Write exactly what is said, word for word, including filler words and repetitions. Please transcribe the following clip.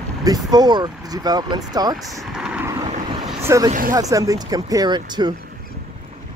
Before the development starts, so that you have something to compare it to.